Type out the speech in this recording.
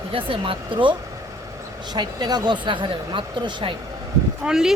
ঠিক আছে, মাত্র 60 টাকা গজ রাখা যাবে, মাত্র 60। অনলি।